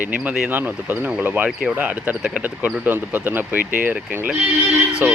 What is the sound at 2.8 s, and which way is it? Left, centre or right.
Speech, right.